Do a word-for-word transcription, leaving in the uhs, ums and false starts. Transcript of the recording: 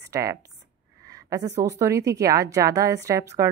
Steps. वैसे सोच तो रही थी कि आज ज़्यादा स्टेप्स कर।